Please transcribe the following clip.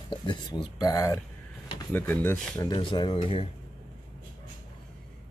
This was bad. Look at this on this side over here.